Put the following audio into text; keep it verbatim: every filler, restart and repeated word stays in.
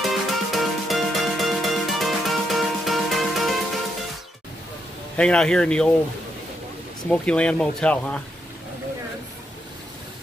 Hanging out here in the old Smoky Land Motel, huh? Yeah.